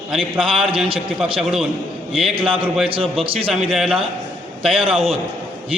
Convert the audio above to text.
आणि प्रहार जनशक्ती पक्षाकडून 1 लाख रुपयाचं बक्षीस आम्ही द्यायला तयार आहोत. ही.